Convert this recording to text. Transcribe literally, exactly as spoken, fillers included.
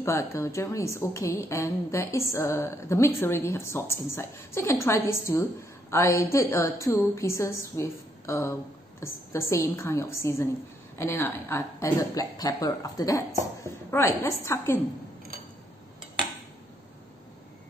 But uh, generally it's okay, and there is uh, the mix already have salt inside, so you can try this too. I did uh, two pieces with uh, the, the same kind of seasoning, and then I, I added black pepper after that. Right, let's tuck in.